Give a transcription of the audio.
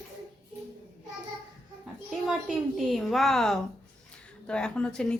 Team আর team team, wow. তো এখন হচ্ছে।